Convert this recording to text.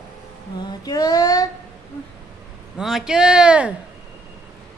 Mochi. Mochi.